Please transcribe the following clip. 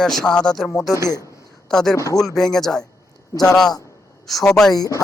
শাহাদাতের মধ্য দিয়ে তাদের ভুল ভেঙে যায়, যারা সবাই।